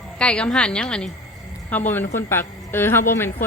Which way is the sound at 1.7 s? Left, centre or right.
Left.